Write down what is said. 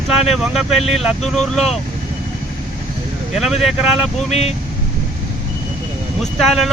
అట్లానే వంగపల్లి లద్దునూరులో 8 ఎకరాల భూమి, ముస్తాలలో